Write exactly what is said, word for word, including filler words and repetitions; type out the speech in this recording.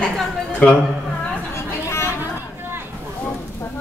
ครับ